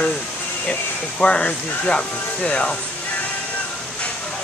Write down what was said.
Aquariums he's got for sale.